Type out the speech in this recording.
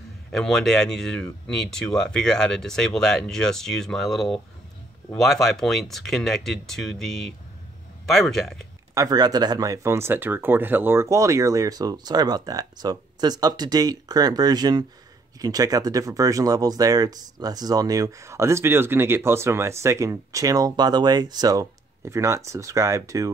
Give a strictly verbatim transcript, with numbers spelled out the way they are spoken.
And one day I need to need to uh, figure out how to disable that and just use my little Wi-Fi points connected to the fiber jack. I forgot that I had my phone set to record at a lower quality earlier, so sorry about that. So it says up to date, current version. You can check out the different version levels there. It's this is all new. Uh, this video is gonna get posted on my second channel, by the way, so if you're not subscribed to